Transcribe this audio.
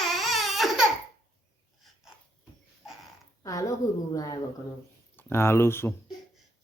આલો હું રૂરાયા વગરનો. આલુ શું?